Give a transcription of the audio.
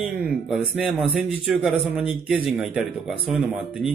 はですね、まあ戦時中からその日系人がいたりとか、そういうのもあって、